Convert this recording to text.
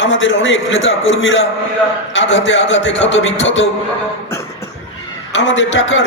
আমাদের অনেক নেতা কর্মীরা আঘাতে আঘাতে ক্ষত বিক্ষত। আমাদের টাকার।